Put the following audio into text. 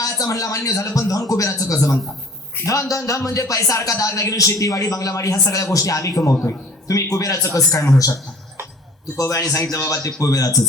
म्हणला मान्य झालं, पण धन कुबेराचं कसं म्हणता? धन धन धन म्हणजे पैसा, अडका, दाग दागिने, शेतीवाडी, बंगलावाडी, ह्या सगळ्या गोष्टी आम्ही कमवतोय. तुम्ही कुबेराचं कसं काय म्हणू शकता? तुकोबाने सांगितलं, बाबा ते कुबेराचं.